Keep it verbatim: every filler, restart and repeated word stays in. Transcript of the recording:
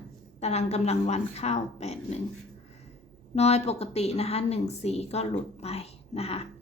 ตารางกำลังวันเข้า แปดหนึ่ง น้อยปกตินะคะ หนึ่งสี่ ก็หลุดไปนะคะ